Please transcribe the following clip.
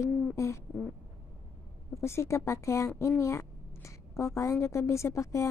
Aku sih pakai yang ini ya. Kalau kalian juga bisa pakai.